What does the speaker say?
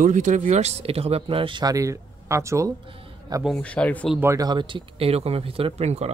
ওর ভিতরে ভিউয়ার্স এটা হবে আপনার শাড়ির আঁচল এবং শাড়ির ফুল বডিটা হবে ঠিক এই রকমের ভিতরে প্রিন্ট করা।